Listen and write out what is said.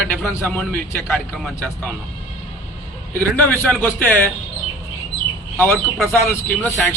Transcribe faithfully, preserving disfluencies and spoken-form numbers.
Difference amount మేము ఇచ్చే కార్యక్రమాన్ని చేస్తా ఉన్నాం. ఇక రెండో విషయానికి వస్తే, ఆ వర్క్ ప్రసాదం స్కీమ్లో శాంక్షన్.